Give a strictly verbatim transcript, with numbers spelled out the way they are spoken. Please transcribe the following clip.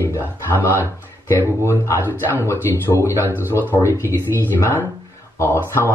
다만 대부분 아주 짱 멋진, 좋은이라는 뜻으로 terrific이 쓰이지만 어, 상황.